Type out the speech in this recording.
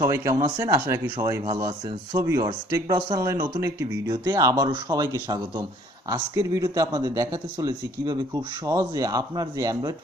সবাই কেমন আছেন? আশা রাখি সবাই ভালো আছেন। So viewers, take browse চ্যানেলের নতুন একটি ভিডিওতে আবারও সবাইকে স্বাগতম। আজকের ভিডিওতে আপনাদের দেখাতে চলেছি কিভাবে খুব সহজে আপনার যে অ্যান্ড্রয়েড